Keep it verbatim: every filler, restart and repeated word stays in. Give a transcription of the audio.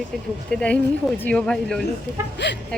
ঢুকতে দেয়নি ওজিও বাই লোলোতে।